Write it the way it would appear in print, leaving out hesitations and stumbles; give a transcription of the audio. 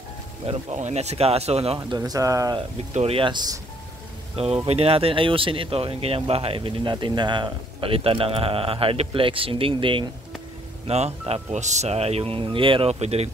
Meron pa akong inasikaso, no, doon sa Victorias. So pwede natin ayusin ito, yung kanyang bahay. Pwede natin na palitan ng hardiflex yung dingding, no? Tapos yung yero pwede rin.